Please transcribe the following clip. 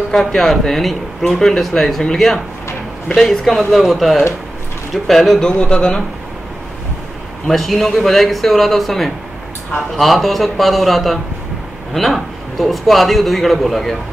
का क्या अर्थ है, यानी प्रोटो इंडस्ट्रियलाइजेशन मिल गया बेटा। इसका मतलब होता है जो पहले उद्योग होता था ना, मशीनों के बजाय किससे हो रहा था उस समय, हाथों से उत्पाद हो रहा था, है ना, तो उसको आदि औद्योगिकरण बोला गया।